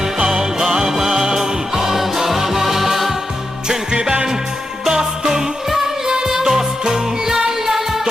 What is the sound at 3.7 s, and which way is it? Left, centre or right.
Music, right.